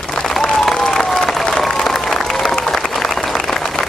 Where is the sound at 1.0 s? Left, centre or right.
Centre.